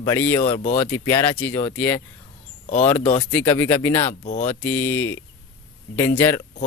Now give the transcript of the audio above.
बड़ी और बहुत ही प्यारा चीज़ होती है। और दोस्ती कभी कभी ना बहुत ही डेंजर।